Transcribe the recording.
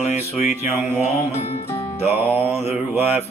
Sweet young woman, daughter, wife.